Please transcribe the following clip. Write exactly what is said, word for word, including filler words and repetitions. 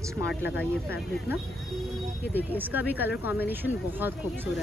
Smart लगा ये fabric ना। ये देखिए, इसका भी कलर कॉम्बिनेशन बहुत खूबसूरत।